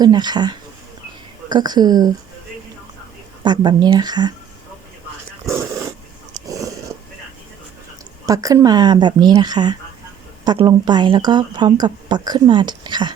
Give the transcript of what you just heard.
ขึ้นนะคะ ก็คือ ปักแบบนี้นะคะ ปักขึ้นมาแบบนี้นะคะ ปักลงไปแล้วก็พร้อมกับปักขึ้นมาค่ะ